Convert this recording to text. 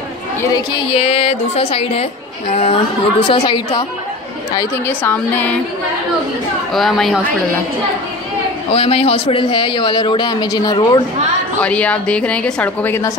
ये देखिए, ये दूसरा साइड है, वो दूसरा साइड था। I think ये सामने OMI hospital है, OMI hospital है। ये वाला रोड है MA Jinnah road. और ये आप देख रहे हैं कि सड़कों पे कितना।